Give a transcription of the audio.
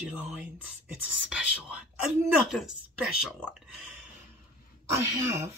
Your loins. It's a special one. Another special one. I have.